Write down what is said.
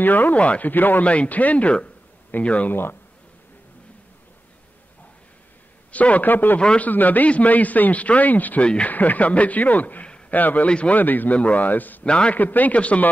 Your own life, if you don't remain tender in your own life. So a couple of verses. Now these may seem strange to you. I bet you don't have at least one of these memorized. Now I could think of some